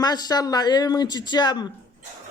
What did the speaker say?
Maşallah evimin çiçeğim.